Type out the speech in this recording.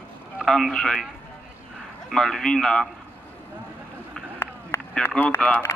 Andrzej, Malwina, Jagoda.